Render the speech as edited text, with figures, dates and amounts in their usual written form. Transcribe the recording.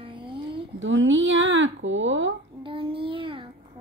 दुनिया को।